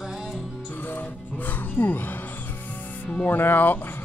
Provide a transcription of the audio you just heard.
Whew. Worn out.